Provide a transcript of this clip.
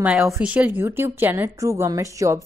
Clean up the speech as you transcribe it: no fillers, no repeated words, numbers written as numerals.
My official YouTube channel True Government Jobs.